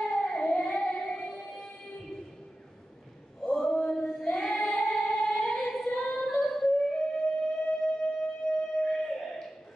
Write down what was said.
O'er the land of the free.